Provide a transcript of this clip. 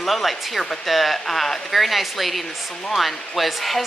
Lowlights here, but the very nice lady in the salon was hesitant.